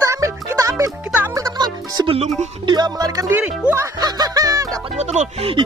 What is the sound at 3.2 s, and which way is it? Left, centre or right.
Speech, right.